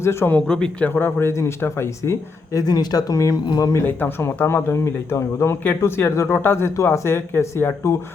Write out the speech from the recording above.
যে সমগ্র বিক্রিয়া করার পরে এই জিনিসটা পাইছি, এই জিনিসটা তুমি মিলাইতাম, সমতার মাধ্যমে মিলাইতাম হইব। যেমন K2Cr ওটা যেহেতু আছে, KCr2।